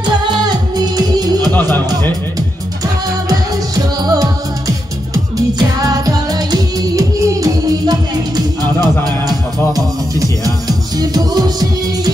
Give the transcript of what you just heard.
啊，多謝王姐。他們說你嫁到了異地。啊，多謝晒啊，哥哥，謝謝啊。是不是？